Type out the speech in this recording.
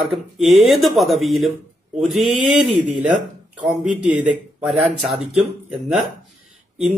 ഏത് പദവിയിലും ഒരേ രീതിയിൽ കോമ്പീറ്റ് ചെയ്ത് വരാൻ സാധിക്കും എന്ന്.